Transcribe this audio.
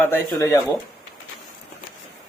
পাতায় চলে যাব।